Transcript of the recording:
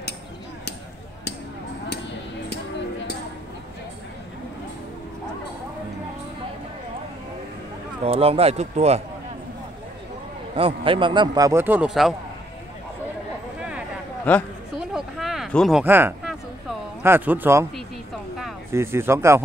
ต่อรองได้ทุกตัว เอ้า ไผมักนำ ฝากเบอร์โทรลูกสาว 065 จ้ะ ฮะ 065 065 502 502 4429 4429.